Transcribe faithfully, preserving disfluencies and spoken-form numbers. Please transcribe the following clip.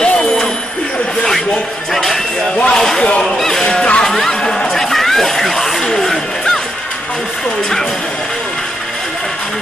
He legit walked wild and got me. I was fucking serious. I was so mad.